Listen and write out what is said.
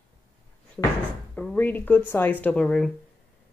So this is a really good sized double room.